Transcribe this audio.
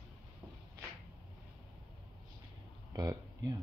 But yeah,